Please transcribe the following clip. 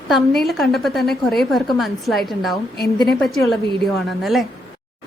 Thumbnail കണ്ടപ്പോൾ തന്നെ കുറേ പേർക്ക് മനസ്സിലായിട്ടുണ്ടാവും എന്തിനെ പറ്റിയുള്ള വീഡിയോ ആണെന്നല്ലേ.